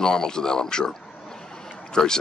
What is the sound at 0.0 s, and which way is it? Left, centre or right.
Speech, left.